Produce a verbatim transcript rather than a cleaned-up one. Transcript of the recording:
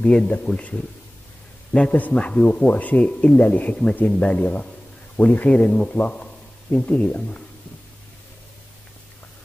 بيدك كل شيء، لا تسمح بوقوع شيء إلا لحكمة بالغة ولخير مطلق، ينتهي الأمر.